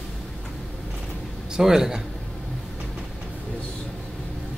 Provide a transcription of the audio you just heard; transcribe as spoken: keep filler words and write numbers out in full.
سوي لك. Yes.